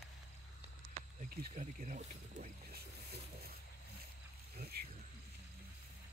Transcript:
I think he's got to get out to the right just a little bit more. Not sure.